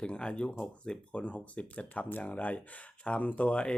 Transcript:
ถึงอายุ60คน60จะทำอย่างไรทำตัวเ